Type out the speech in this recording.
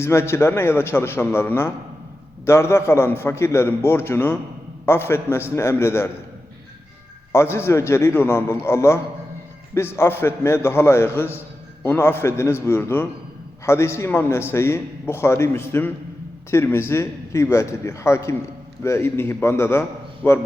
Hizmetçilerine ya da çalışanlarına darda kalan fakirlerin borcunu affetmesini emrederdi. Aziz ve celil olan Allah, biz affetmeye daha layıkız, onu affediniz buyurdu. Hadisi İmam Nesai, Buhari, Müslim, Tirmizi rivayet ediyor. Hakim ve İbn Hibban'da da var.